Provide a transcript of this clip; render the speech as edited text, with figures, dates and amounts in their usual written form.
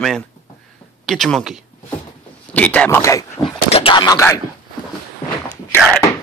Man. Get your monkey. Get that monkey. Get that monkey. Get it.